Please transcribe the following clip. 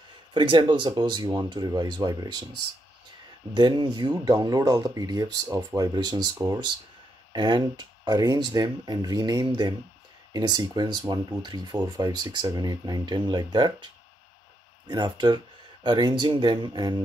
For example, suppose you want to revise vibrations. Then you download all the PDFs of vibrations course and arrange them and rename them in a sequence 1, 2, 3, 4, 5, 6, 7, 8, 9, 10 like that. And after arranging them and